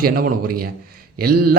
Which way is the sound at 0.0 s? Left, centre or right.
Right.